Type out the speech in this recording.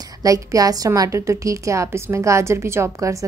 Like प्याज टमाटर तो ठीक है, आप इसमें गाजर भी चॉप कर सकते।